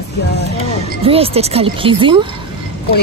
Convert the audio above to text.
Very aesthetically pleasing.